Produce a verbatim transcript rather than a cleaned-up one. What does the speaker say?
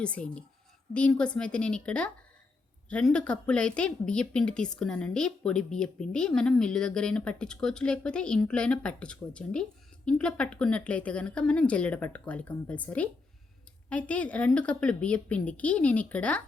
చూసేయండి. దీనికోసమైతే నేను ఇక్కడ రెండు కప్పులు అయితే బియ్యపిండి తీసుకున్నానండి. పొడి బియ్యపిండి మనం మిల్లు దగ్గరైనా పట్టించుకోవచ్చు, లేకపోతే ఇంట్లో అయినా పట్టించుకోవచ్చు అండి. ఇంట్లో పట్టుకున్నట్లయితే కనుక మనం జల్లెడ పట్టుకోవాలి కంపల్సరీ. అయితే రెండు కప్పులు బియ్యపిండికి నేను ఇక్కడ